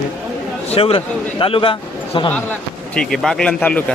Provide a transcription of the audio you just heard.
Shaver तालुका. ठीक आहे, बागलाण तालुका.